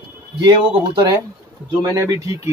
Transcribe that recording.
ये वो कबूतर हैं जो मैंने अभी ठीक किए।